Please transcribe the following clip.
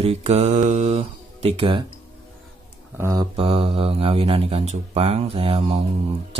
Hari ketiga pengawinan ikan cupang, saya mau